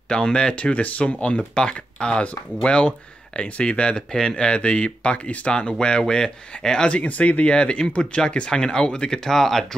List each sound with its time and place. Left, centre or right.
0.1 s speech: centre
6.9 s speech: left
9.3 s speech: centre